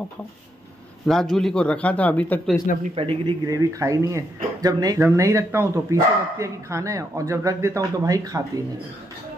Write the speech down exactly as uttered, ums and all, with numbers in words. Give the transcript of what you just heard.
खाओ। रात जूली को रखा था, अभी तक तो इसने अपनी पेडिग्री ग्रेवी खाई नहीं है। जब नहीं जब नहीं रखता हूँ तो पीछे रखती है कि खाना है, और जब रख देता हूँ तो भाई खाती नहीं है।